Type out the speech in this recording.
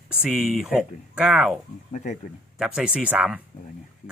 469 นี่ไม่ใช่ตัวนี้ จับใส่43 เออเนี่ย